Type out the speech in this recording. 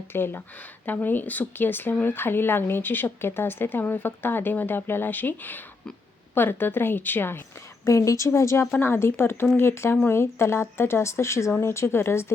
घातलेला, त्यामुळे सुकी असल्यामुळे खाली लागण्याची शक्यता असते, त्यामुळे फक्त आधीमध्ये आपल्याला अशी परतत राहायची आहे. भेंडीची भाजी आपण आधी परतून घेतल्यामुळे त्याला आत्ता जास्त शिजवण्याची गरज.